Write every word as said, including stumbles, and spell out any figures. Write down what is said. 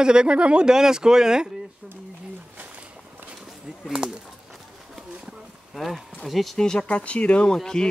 Você vê como é que vai mudando as coisas, né? Trecho ali de, de trilha. É, a gente tem jacatirão aqui.